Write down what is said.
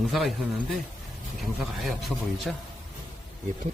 경사가 있었는데 경사가 아예 없어 보이죠? 이게.